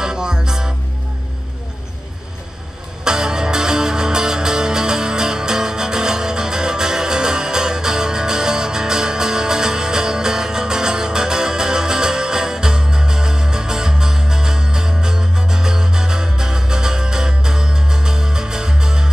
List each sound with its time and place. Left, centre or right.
0.0 s music: centre
3.0 s music: centre